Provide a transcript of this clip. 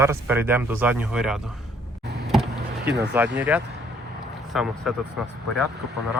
Зараз перейдемо до заднього ряду. І на задній ряд. Так само все тут у нас в порядку, панорама.